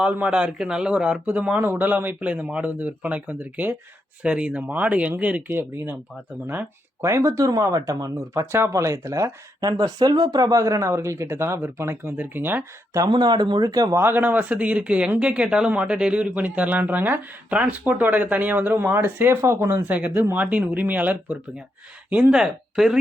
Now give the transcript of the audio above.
பால் மாடாக இருக்குது. நல்ல ஒரு அற்புதமான உடல் அமைப்பில் இந்த மாடு வந்து விற்பனைக்கு வந்திருக்கு. சரி, இந்த மாடு எங்கே இருக்குது அப்படின்னு நம்ம பார்த்தோம்னா, கோயம்புத்தூர் மாவட்டம் அன்னூர் பச்சாப்பாளையத்தில் நண்பர் செல்வ பிரபாகரன் அவர்கள் கிட்ட தான் விற்பனைக்கு வந்திருக்குங்க. தமிழ்நாடு முழுக்க வாகன வசதி இருக்குது. எங்கே கேட்டாலும் மாட்டை டெலிவரி பண்ணி தரலான்றாங்க. டிரான்ஸ்போர்ட் வாடகை தனியாக வந்துடும். மாடு சேஃபாக கொண்டு வந்து சேர்க்கறது மாட்டின் உரிமையாளர் பொறுப்புங்க. இந்த பெரிய